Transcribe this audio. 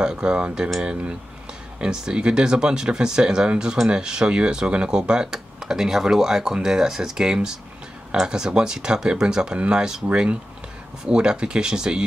Background dimming, instant. There's a bunch of different settings. I just want to show you it, so we're going to go back, and then you have a little icon there that says games. And like I said, once you tap it, it brings up a nice ring of all the applications that you